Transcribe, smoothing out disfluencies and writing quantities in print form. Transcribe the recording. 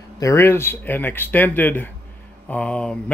There is an extended